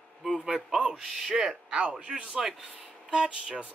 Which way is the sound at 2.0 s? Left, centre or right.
Right.